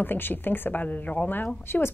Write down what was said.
Don't think she thinks about it at all now. She was